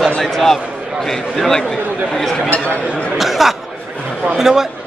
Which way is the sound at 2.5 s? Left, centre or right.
Left.